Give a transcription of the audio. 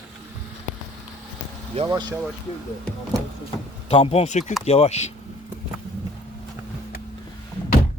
Yavaş yavaş gel de. Tampon sökük, yavaş.